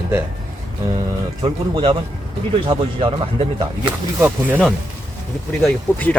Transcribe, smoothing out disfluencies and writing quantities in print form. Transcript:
결국은 뭐냐면 뿌리를 잡아주지 않으면 안 됩니다. 이게 뿌리가 보면은 이게 뿌리가 이게 뽑히질.